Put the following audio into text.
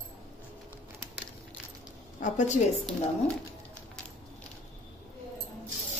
అప్పచ్చి వేసుకుందాము.